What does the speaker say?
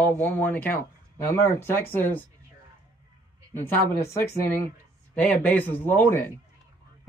1-1 to count. Now remember, Texas, in the top of the sixth inning, they had bases loaded.